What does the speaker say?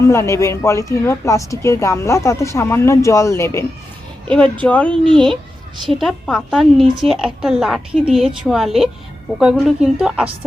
গামলা নেবেন, পলিথিন বা প্লাস্টিকের গামলা, তাতে সামান্য জল নেবেন। এবার জল নিয়ে সেটা পাতার নিচে একটা লাঠি দিয়ে ছোঁয়ালে পোকাগুলো কিন্তু আস্তে